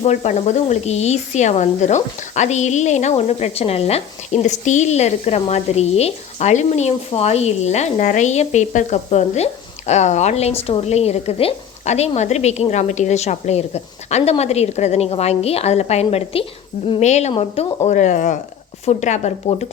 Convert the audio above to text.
போல் பண்ணும்போது உங்களுக்கு ஈஸியாக வந்துடும். அது இல்லைன்னா ஒன்றும் பிரச்சனை இல்லை. இந்த ஸ்டீலில் இருக்கிற மாதிரியே அலுமினியம் ஃபாயிலில் நிறைய பேப்பர் கப்பு வந்து ஆன்லைன் ஸ்டோர்லேயும் இருக்குது. அதே மாதிரி packing raw material ஷாப்லேயும் இருக்குது. அந்த மாதிரி இருக்கிறத நீங்கள் வாங்கி அதில் பயன்படுத்தி மேலே மட்டும் ஒரு ஃபுட் ரேப்பர் போட்டு.